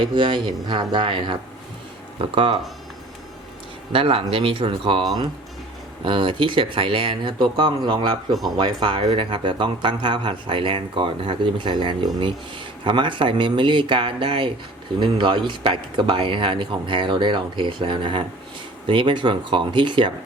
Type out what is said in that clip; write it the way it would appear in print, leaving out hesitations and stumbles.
เพื่อให้เห็นภาพได้นะครับ แล้วก็ ด้านหลังจะมีส่วนของ ที่เสียบสายแลนนะครับตัวกล้องรองรับส่วนของ Wi-Fi ด้วยนะครับ แต่ต้องตั้งค่าผ่านสายแลนก่อนนะครับก็จะมีสายแลนอยู่ตรงนี้ สามารถใส่ Memory Card ได้ถึง 128 GB นะฮะนี่ของแท้เราได้ลอง test แล้วนะฮะ ตัวนี้เป็นส่วนของที่เสียบ